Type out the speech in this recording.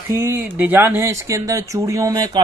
काफी डिजाइन है इसके अंदर, चूड़ियों में।